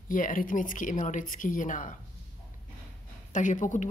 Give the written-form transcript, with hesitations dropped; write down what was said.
Je rytmicky i melodicky jiná. Takže pokud